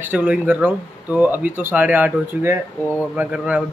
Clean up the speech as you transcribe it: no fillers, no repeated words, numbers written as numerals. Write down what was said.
Next vlogging कर रहा हूँ। तो अभी तो 8:30 हो चुके हैं और मैं कर रहा हूँ।